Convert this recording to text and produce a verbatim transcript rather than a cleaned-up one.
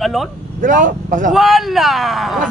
Alone? Dira, basa. Wala!